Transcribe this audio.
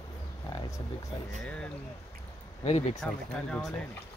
It's a big size. Very big size. Very good size.